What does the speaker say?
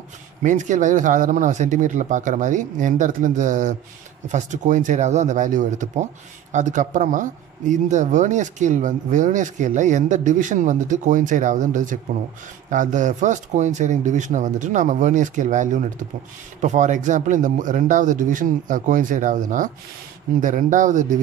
Main scale value சாதாரணமாக நம்ம சென்டிமீட்டரில் பார்க்குற மாதிரி எந்த இடத்துல இந்த ஃபஸ்ட்டு கோயின்சைட் ஆகுதோ அந்த வேல்யூ எடுத்துப்போம். அதுக்கப்புறமா இந்த வேர்னியர் ஸ்கேலில் எந்த டிவிஷன் வந்துட்டு கோயின்சைட் ஆகுதுன்றது செக் பண்ணுவோம். அந்த ஃபர்ஸ்ட் கோயின்சைடிங் டிவிஷனை வந்துட்டு நம்ம வேர்னியர் ஸ்கேல் வேல்யூன்னு எடுத்துப்போம். இப்போ ஃபார் எக்ஸாம்பிள் இந்த ரெண்டாவது டிவிஷன் கோயின்சைட் ஆகுதுன்னா இந்த ரெண்டாவது டிவிஷன்.